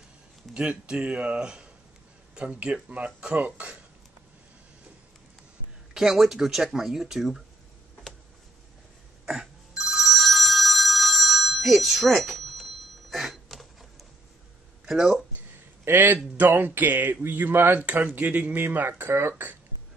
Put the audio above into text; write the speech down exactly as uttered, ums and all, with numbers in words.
Get the, uh, come get my coke. Can't wait to go check my YouTube. Hey, it's Shrek. Hello? Ed Donkey, will you mind come getting me my coke?